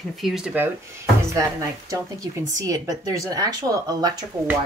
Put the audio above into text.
Confused about is that, and I don't think you can see it, but there's an actual electrical wire.